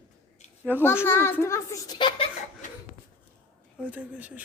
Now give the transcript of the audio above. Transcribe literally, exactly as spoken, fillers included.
Ya komşu mu? Vallahi altıma sıçtı. Evet arkadaşlar.